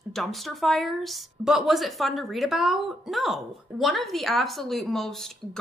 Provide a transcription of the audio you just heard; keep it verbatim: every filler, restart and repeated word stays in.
dumpster fires. But was it fun to read about? No. One of the absolute most